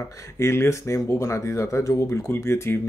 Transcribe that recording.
Alias name वो बना दिया जाता है जो वो बिल्कुल भी अचीव।